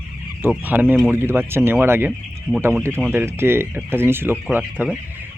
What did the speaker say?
তো ফার্মে মুরগির বাচ্চা নেওয়ার আগে মোটামুটি তোমাদেরকে একটা জিনিস লক্ষ্য রাখতে হবে।